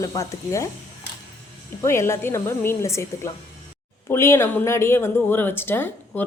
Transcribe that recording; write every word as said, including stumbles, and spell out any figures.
பார்த்துக்குங்க. இப்போ எல்லாத்தையும் நம்ம மீனில் சேர்த்துக்கலாம். புளியை நான் முன்னாடியே வந்து ஊற வச்சுட்டேன். ஒரு.